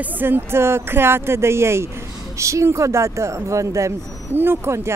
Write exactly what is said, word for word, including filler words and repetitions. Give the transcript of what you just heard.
Sunt create de ei. Și încă o dată vă îndemn, nu contează.